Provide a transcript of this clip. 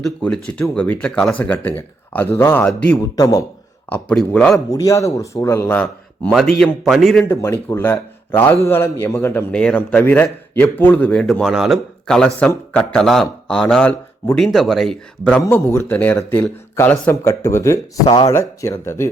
குளிச்சுட்டு உங்கள் வீட்டில் கலசம் கட்டுங்க, அதுதான் அதி உத்தமம். அப்படி உங்களால் முடியாத ஒரு சூழல்னா மதியம் 12 மணிக்குள்ள ராகுகாலம் யமகண்டம் நேரம் தவிர எப்பொழுது வேண்டுமானாலும் கலசம் கட்டலாம். ஆனால் முடிந்தவரை பிரம்ம முகூர்த்த நேரத்தில் கலசம் கட்டுவது சால சிறந்தது.